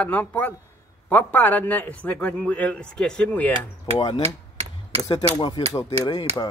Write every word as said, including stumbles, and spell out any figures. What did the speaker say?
Não pode, pode parar, né? Esse negócio de mulher, esquecer mulher. Pode, né? Você tem alguma filha solteira aí pra...